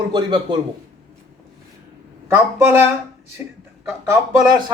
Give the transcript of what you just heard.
পরিপাক করব। কাব্বালা।